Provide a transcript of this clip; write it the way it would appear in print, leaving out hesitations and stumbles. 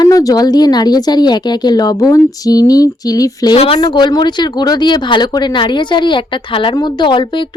সামান্য জল দিয়ে নাড়িয়ে চাড়িয়ে একে একে লবণ, চিনি, চিলি ফ্লেক্স, সামান্য গোলমরিচের গুঁড়ো দিয়ে ভালো করে নাড়িয়ে চাড়িয়ে একটা থালার মধ্যে অল্প একটু।